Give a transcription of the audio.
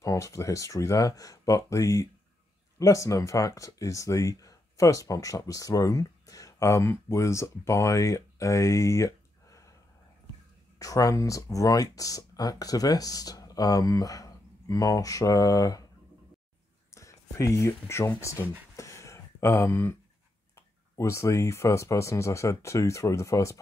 Part of the history there. But the lesser known fact is the first punch that was thrown was by a trans rights activist, Marsha P. Johnston, was the first person, as I said, to throw the first